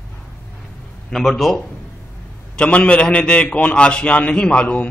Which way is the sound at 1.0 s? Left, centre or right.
Centre.